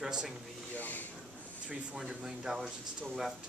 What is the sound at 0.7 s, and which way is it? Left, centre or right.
Speech, left.